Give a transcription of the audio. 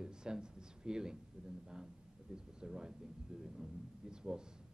Sense this feeling within the band that this was the right thing to do. You know? This was.